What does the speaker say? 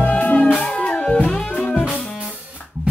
(no speech)